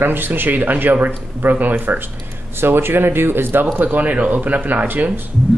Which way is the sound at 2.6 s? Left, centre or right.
Right.